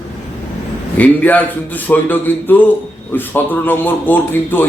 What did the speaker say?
ইন্ডিয়ার কিন্তু সৈন্য কিন্তু ওই 17 নম্বর কোর কিন্তু ওই।